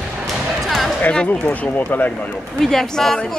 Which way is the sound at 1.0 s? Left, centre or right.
Left.